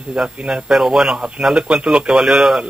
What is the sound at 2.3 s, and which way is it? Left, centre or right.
Speech, centre.